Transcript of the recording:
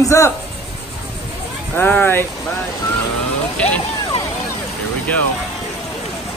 Up. All right, bye. Okay, here we go.